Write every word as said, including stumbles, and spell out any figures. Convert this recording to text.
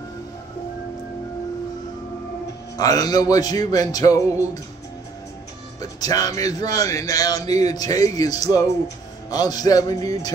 I don't know what you've been told, but time is running out. Need to take it slow. I'm stepping you.